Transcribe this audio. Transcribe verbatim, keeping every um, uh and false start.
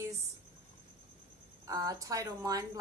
Uh, total mind.